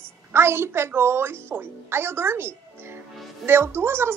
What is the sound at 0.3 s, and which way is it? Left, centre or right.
A woman's voice, right.